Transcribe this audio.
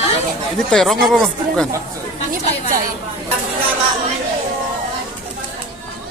Ini terong apa, Bang? Bukan. Ini pakcoy.